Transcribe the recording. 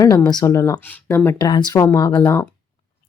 நம்ம சொல்லலாம். நம்ம டிரான்ஸ்ஃபார்ம் ஆகலாம்.